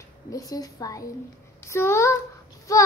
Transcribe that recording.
This is fine. So